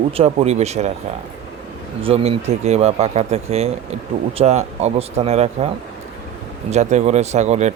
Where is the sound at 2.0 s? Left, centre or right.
Right.